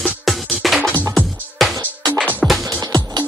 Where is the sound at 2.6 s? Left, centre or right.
Right.